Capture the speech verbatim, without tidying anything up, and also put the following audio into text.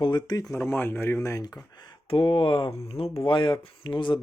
Полетить нормально, рівненько, то, ну, буває, ну, за.